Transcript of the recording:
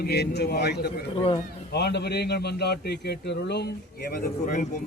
என்றும் வாழ்த்தப் பெறுக. ஆண்டவரே, எங்கள் மன்றாட்டை கேட்டருளும். எமது குரல்.